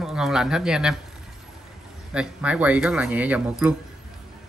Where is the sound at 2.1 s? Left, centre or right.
Centre.